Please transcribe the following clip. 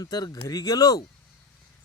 नंतर घरी गेलो.